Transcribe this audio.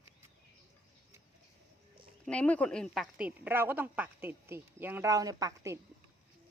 ในเมื่อคนอื่นปักติด เราก็ต้องปักติดสิอย่างเราเนี่ยปักติด